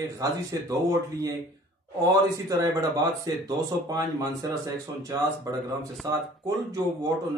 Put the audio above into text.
गाजी से 2 वोट लिए और इसी तरह बड़ाबाद से 205, मानसेरा से 149, बड़ाग्राम से 7। कुल जो वोट उन्होंने।